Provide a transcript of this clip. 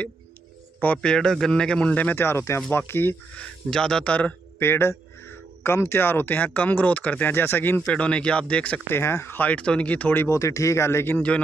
पेड़ गन्ने के मुंडे में तैयार होते हैं, बाकी ज़्यादातर पेड़ कम तैयार होते हैं, कम ग्रोथ करते हैं। जैसा कि इन पेड़ों ने कि आप देख सकते हैं, हाइट तो इनकी थोड़ी बहुत ही ठीक है, लेकिन जो।